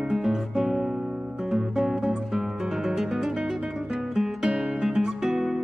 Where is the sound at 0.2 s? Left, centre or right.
Centre.